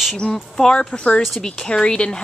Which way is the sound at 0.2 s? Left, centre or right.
Centre.